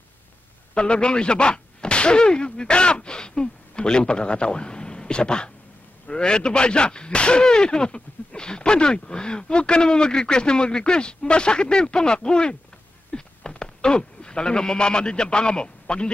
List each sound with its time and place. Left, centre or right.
0.7 s speech: centre